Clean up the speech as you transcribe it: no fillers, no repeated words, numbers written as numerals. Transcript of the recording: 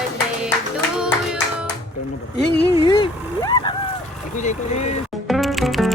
To you.